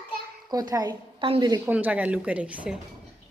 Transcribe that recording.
কোথায় তানভীরে কোন জায়গায় লুকে রেখেছে?